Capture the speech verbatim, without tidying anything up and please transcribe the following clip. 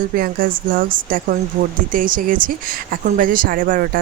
Priyanka's vlogs. দেখো, আমি vote দিতে এসে গেছি। এখন বাজে সাড়ে বারোটা।